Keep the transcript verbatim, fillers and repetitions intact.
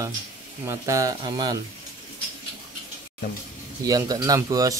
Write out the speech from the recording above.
Mata aman. Yang keenam bos.